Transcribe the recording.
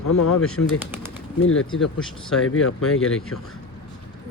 Ama abi şimdi milleti de kuş sahibi yapmaya gerek yok.